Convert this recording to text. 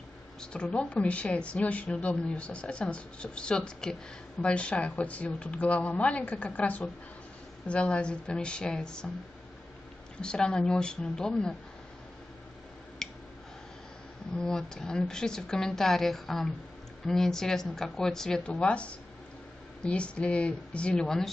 с трудом помещается. Не очень удобно ее сосать. Она все-таки большая, хоть и вот тут голова маленькая, как раз вот залазит, помещается. Но все равно не очень удобно. Вот. Напишите в комментариях, мне интересно, какой цвет у вас. Есть ли зеленый.